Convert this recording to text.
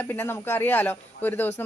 പിന്നെ നമുക്കറിയാലോ ഒരു ദിവസം.